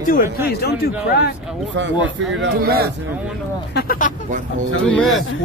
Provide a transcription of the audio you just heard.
Do it, please. Don't do crack. We figured out Do math. Do math.